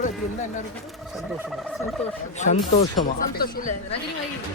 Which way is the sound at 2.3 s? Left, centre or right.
Left.